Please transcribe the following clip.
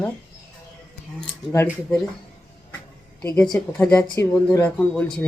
গাড়িতে করে। ঠিক আছে, কোথায় যাচ্ছি বন্ধুরা এখন বলছি না।